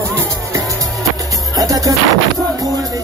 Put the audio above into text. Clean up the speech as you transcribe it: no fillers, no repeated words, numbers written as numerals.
Hata kama kwangu.